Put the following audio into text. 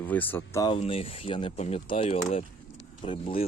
Висота в них, я не пам'ятаю, але приблизно.